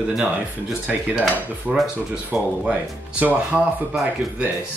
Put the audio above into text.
With a knife and just take it out, the florets will just fall away. So a half a bag of this.